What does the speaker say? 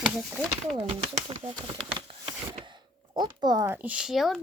Вже 3 хвилини, це тут пакетик. Опа, і ще.